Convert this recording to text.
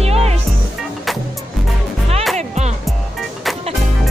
Yours. Hareb, ah.